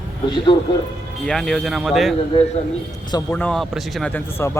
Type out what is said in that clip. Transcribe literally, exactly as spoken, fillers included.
ऋषी तोरकर. या नियोजनामध्ये स्वामी गंगाई स्वामी. संपूर्ण प्रशिक्षणार्थ्यांचा सहभाग.